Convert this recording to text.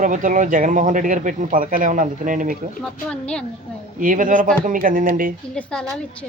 ప్రభుత్వంలో జగన్మోహన్ రెడ్డి గారు పెట్టిన పథకాలు ఏమైనా అందుతున్నాయండి మీకు? మొత్తం అన్నీ అందుతున్నాయి. ఏ విధమైన పథకం మీకు అందిందండి? ఇల్లు స్థలాలు ఇచ్చారు.